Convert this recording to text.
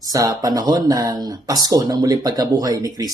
Sa panahon ng Pasko ng muling pagkabuhay ni Kristo.